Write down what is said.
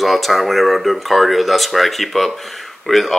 All the time whenever I'm doing cardio, that's where I keep up with all.